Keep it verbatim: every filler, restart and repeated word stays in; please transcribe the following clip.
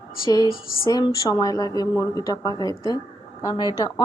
সেই সেম সময় লাগে মুরগিটা পাকাইতে, কারণ এটা।